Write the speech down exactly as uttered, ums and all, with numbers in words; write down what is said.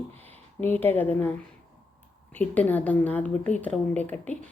ನೀಟಾಗಿ ಅದನ್ನು ಹಿಟ್ಟು ನಾದಂಗೆ ನಾದ್ಬಿಟ್ಟು ಈ ಥರ ಉಂಡೆ ಕಟ್ಟಿ.